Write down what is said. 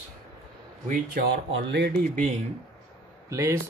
Which are already being placed.